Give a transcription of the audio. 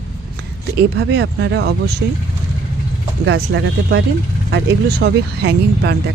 তো এভাবে আপনারা অবশ্যই গাছ লাগাতে পারেন। আর এগুলো সবই হ্যাঙ্গিং প্লান্ট।